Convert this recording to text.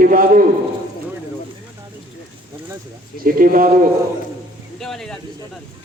Babu, city Babu.